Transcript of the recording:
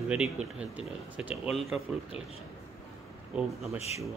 Very good health in such a wonderful collection. Om Namah Shivaya.